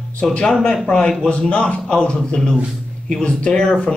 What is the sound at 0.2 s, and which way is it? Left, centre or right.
Speech, left.